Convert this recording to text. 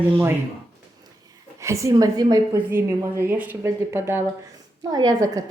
Зимою. Зима, зима i po zimie, może jeszcze będzie padało. No a ja zakatałem.